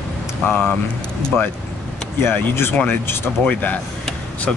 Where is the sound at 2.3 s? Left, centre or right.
Left.